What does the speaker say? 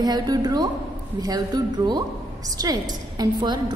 We have to draw? We have to draw stripes, and for